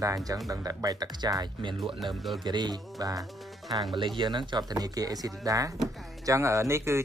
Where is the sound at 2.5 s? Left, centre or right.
Right.